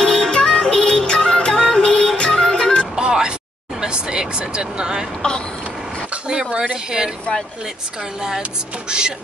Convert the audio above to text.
Oh, I missed the exit, didn't I? Oh, clear road ahead. Right, let's go, lads. Oh shit.